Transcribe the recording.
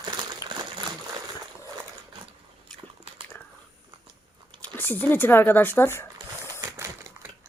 Sizin için arkadaşlar.